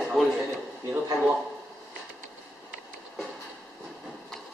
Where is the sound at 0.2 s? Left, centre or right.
Centre.